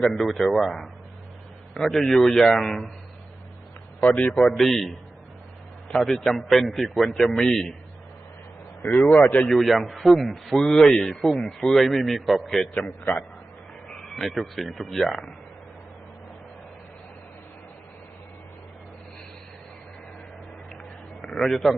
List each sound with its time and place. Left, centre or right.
0.0 s a man's voice: centre
4.1 s a man's voice: centre
4.5 s a man's voice: centre
9.0 s speech: centre
9.2 s a man's voice: centre
14.2 s a man's voice: centre
21.2 s a man's voice: centre